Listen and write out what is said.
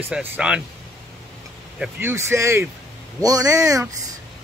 Says, son, if you save 1 ounce,